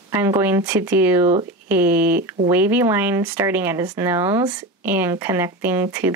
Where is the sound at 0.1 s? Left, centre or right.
Centre.